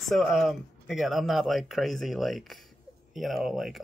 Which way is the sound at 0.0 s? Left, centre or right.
Centre.